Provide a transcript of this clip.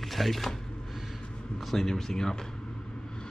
Tape and clean everything up.